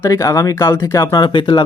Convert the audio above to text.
তারিখ আগামীকাল থেকে আপনারা পেতে।